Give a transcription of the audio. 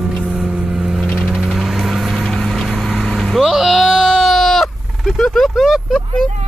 Oh!